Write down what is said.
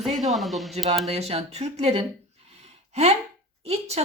Kuzeydoğu Anadolu civarında yaşayan Türklerin hem iç